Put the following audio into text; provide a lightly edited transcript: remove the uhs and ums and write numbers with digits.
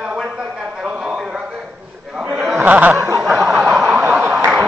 La vuelta al carterón. No, espérate.